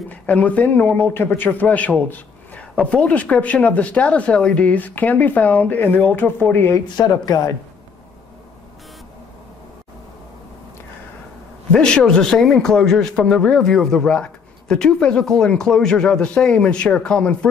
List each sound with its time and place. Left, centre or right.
0.1 s a man's voice: left
7.0 s speech: left
11.7 s speech: centre